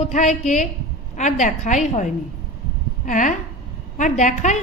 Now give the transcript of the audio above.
কোথায় কে, আর দেখাই হয়নি। হ্যাঁ, আর দেখাই।